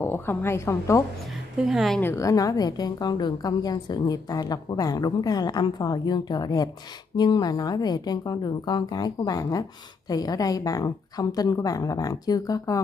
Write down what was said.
Không hay không tốt. Thứ hai nữa, nói về trên con đường công danh sự nghiệp tài lộc của bạn đúng ra là âm phò dương trợ đẹp, nhưng mà nói về trên con đường con cái của bạn á, thì ở đây bạn thông tin của bạn là bạn chưa có con.